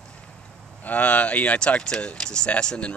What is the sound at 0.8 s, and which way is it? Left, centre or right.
Speech, left.